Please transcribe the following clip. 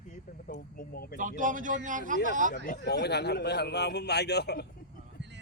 กี้เป็นประตูมุมมองเป็น สองตัวมันโยนงานครับ แบบนี้ มองไม่ทันหันไปหันมาพุ่นมาอีกเด้อ